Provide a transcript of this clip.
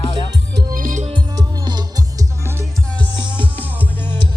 แล้ว